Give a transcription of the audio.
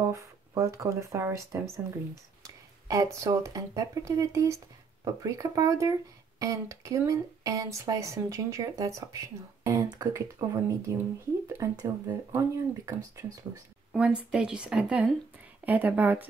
of boiled cauliflower stems and greens. Add salt and pepper to the taste, paprika powder and cumin, and slice some ginger, that's optional. And cook it over medium heat until the onion becomes translucent. Once veggies are done, add about